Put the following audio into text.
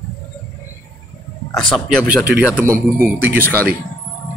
Asapnya bisa dilihat membumbung tinggi sekali.